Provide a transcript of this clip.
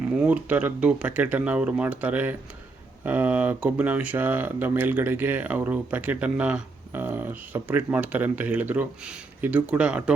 ಮೂರು ಥರದ್ದು ಪ್ಯಾಕೆಟನ್ನು ಅವರು ಮಾಡ್ತಾರೆ. ಕೊಬ್ಬಿನಾಂಶದ ಮೇಲ್ಗಡೆಗೆ ಅವರು ಪ್ಯಾಕೆಟನ್ನು ಸಪ್ರೇಟ್ ಮಾಡ್ತಾರೆ ಅಂತ ಹೇಳಿದರು. ಇದು ಕೂಡ.